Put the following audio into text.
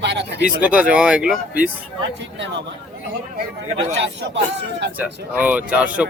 Piece কত আছে মামা এগুলো পিস? ও 400।